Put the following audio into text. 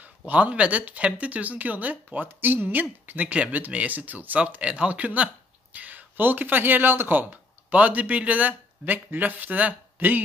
Og han veddet 50 000 kroner på at ingen kunne klemme ut mer sitronsaft enn han kunne. Folket fra hele landet kom. Bodybuildere, vektløftere,